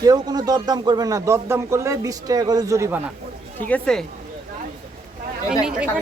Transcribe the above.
কেউ কোনো দরদাম করবেন না, দরদাম করলে 20 টাকা করে জরিমানা, ঠিক আছে?